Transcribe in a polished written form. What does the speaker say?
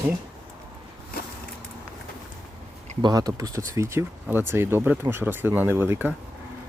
Багато пустоцвітів, але це і добре, тому що рослина невелика.